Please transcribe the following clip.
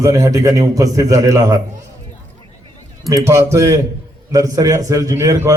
जण ह्या ठिकाणी उपस्थित झालेला आहात. मी पाहतोय, नर्सरी असेल, ज्युनियर.